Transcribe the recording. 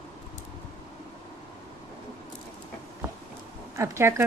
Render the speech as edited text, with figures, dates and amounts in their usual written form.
अब क्या कर।